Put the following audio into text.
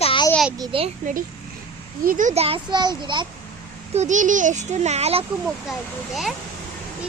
ಕಾಯಾಗಿದೆ ನೋಡಿ. ಇದು ದಾಸವಾಳ ಗಿಡ. ತುದಿಲಿ ಎಷ್ಟು 4 ಮೊಗ್ಗಾಗಿದೆ.